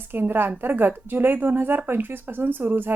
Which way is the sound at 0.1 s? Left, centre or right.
Right.